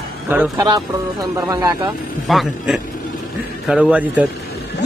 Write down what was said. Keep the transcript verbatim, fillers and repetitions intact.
बहुत खराब प्रदर्शन दरभंगा का। खड़ौआ जीतत।